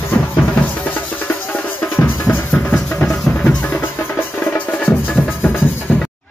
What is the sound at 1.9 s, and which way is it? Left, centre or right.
Drum, left.